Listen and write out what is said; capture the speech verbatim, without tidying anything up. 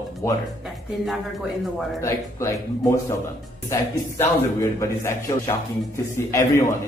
Water. Yeah, they never go in the water. Like like most of them. It's like, it sounds weird, but it's actually shocking to see everyone.